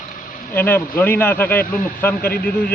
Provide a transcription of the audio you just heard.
એને ગણી ના શકાય એટલું નુકસાન કરી દીધું છે.